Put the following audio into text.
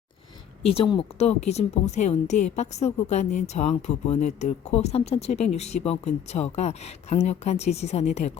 이 종목도 기준봉 세운 뒤 박스 구간인 저항 부분을 뚫고 3,760원 근처가 강력한 지지선이 될